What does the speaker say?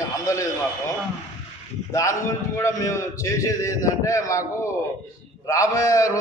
అందలేదు మాకు. దాని గురించి కూడా మేము చేసేది ఏంటంటే మాకు రాబోయే.